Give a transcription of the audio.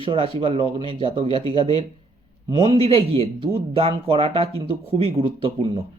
রাশি বা লগ্নের জাতক জাতিকাদের মন্দিরে গিয়ে দুধ দান করাটা কিন্তু খুবই গুরুত্বপূর্ণ।